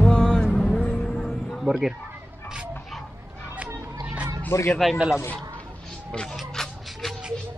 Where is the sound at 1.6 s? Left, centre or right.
Centre.